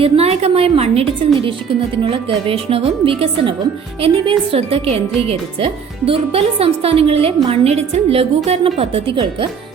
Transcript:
നിർണായകമായ മണ്ണിടിച്ചിൽ നിരീക്ഷിക്കുന്നതിനുള്ള ഗവേഷണവും വികസനവും എന്നിവയിൽ ശ്രദ്ധ കേന്ദ്രീകരിച്ച് ദുർബല സംസ്ഥാനങ്ങളിലെ മണ്ണിടിച്ചിൽ ലഘൂകരണ പദ്ധതികൾക്ക്.